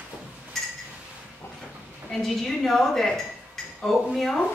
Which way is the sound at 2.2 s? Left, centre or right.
Centre.